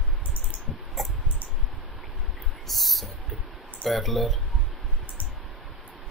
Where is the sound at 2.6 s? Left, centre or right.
Centre.